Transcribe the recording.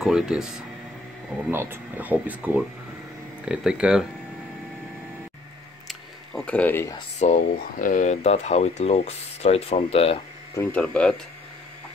Cool it is or not. I hope it's cool. Okay, take care. Okay, so that's how it looks straight from the printer bed.